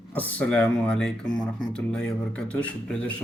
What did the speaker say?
আসসালামু আলাইকুম রহমতুল্লাহি বরকাত। সুপ্রিয় দর্শক।